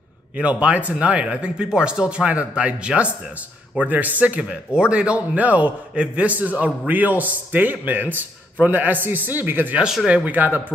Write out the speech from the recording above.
You know, by tonight, I think people are still trying to digest this, or they're sick of it, or they don't know if this is a real statement from the SEC, because yesterday we got